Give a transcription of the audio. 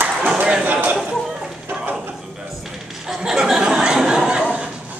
Audible is the best thing.